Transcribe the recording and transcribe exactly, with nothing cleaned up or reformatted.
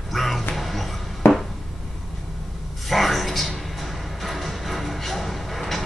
Round one. Fight!